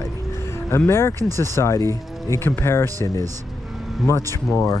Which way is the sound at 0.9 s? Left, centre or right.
Left.